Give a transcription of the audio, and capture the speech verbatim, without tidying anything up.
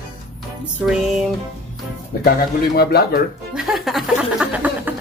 Shrimp. Nagkakagulo yung mga vlogger.